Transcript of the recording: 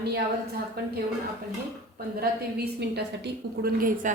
आणि यावर झाकण ठेवून आपण हे 15 ते 20 मिनिटासाठी उकडून घ्यायचं आहे.